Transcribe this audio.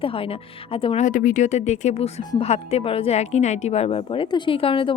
হয় না। আর তোমরা হয়তো ভিডিওতে দেখে ভাবতে পারো যে একই নাইটি বারবার পরে, তো সেই কারণে।